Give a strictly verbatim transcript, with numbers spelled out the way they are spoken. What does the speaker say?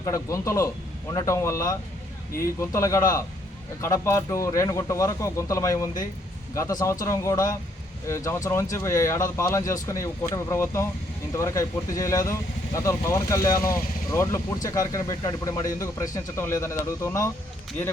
ఇక్కడ గుంతలు ఉండటం వల్ల ఈ గుంతలు కూడా కడప టు రేణిగుంట వరకు గుంతలమై ఉంది. గత సంవత్సరం కూడా ఈ సంవత్సరం నుంచి ఏడాది పాలన చేసుకుని ఈ కూటమి ప్రభుత్వం ఇంతవరకు అవి పూర్తి చేయలేదు. గతంలో పవన్ కళ్యాణ్ రోడ్లు పూడ్చే కార్యక్రమం పెట్టినాడు. ఇప్పుడు మరి ఎందుకు ప్రశ్నించడం లేదనేది అడుగుతున్నాం. దీని.